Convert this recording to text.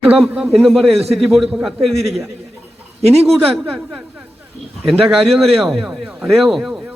എന്നും പറഞ്ഞ് electricity board ഇപ്പൊ കത്തെഴുതിയിരിക്കുക. ഇനിയും കൂട്ടാൻ എന്താ കാര്യമെന്നറിയാമോ? അറിയാമോ?